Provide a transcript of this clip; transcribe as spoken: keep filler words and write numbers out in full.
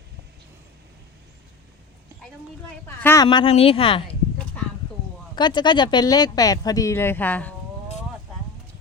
ไปตรงนี้ด้วยเปล่า ค่ะมาทางนี้ค่ะ ก็ตามตัว ก็จะก็จะเป็นเลขแปดพอดีเลยค่ะ โอ้สา